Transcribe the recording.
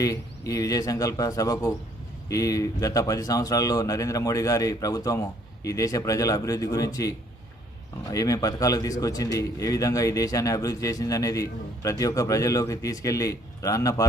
ఈ విజయ సంకల్ప సభకు ఈ గత 10 సంవత్సరాల్లో నరేంద్ర మోడీ గారి ప్రభుత్వము ఈ దేశ ప్రజల అభివృద్ధి గురించి ఏమేమి పథకాలు తీసుకొచ్చింది, ఏ విధంగా ఈ దేశాన్ని అభివృద్ధి చేసింది అనేది ప్రతి ఒక్క ప్రజల్లోకి తీసుకెళ్లి రానున్న.